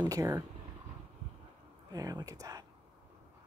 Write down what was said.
Care. There, look at that.